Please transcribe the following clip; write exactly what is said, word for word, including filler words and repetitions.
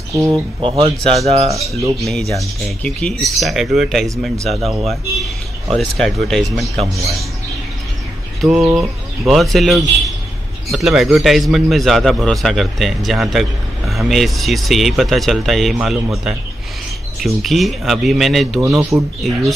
को बहुत ज़्यादा लोग नहीं जानते हैं, क्योंकि इसका एडवर्टाइज़मेंट ज़्यादा हुआ है और इसका एडवर्टाइज़मेंट कम हुआ है। तो बहुत से लोग मतलब एडवर्टाइज़मेंट में ज़्यादा भरोसा करते हैं, जहाँ तक हमें इस चीज़ से यही पता चलता है, यही मालूम होता है। क्योंकि अभी मैंने दोनों फूड यूज़।